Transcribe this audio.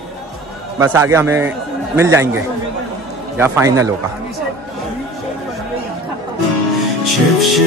बस आगे हमें मिल जाएंगे या फाइनल होगा।